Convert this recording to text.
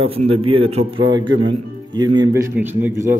Etrafında bir yere toprağa gömün. 20-25 gün içinde güzel.